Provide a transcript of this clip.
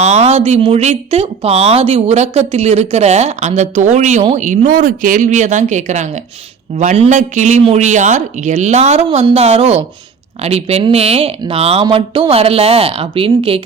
பாதி முழித்து பாதி உறக்கத்தில் இருக்கிற அந்த தோழியும் இன்னொரு கேள்வியை தான் கேட்குறாங்க. வண்ண கிளிமொழியார் எல்லாரும் வந்தாரோ, அடி பெண்ணே நான் மட்டும் வரல அப்படின்னு.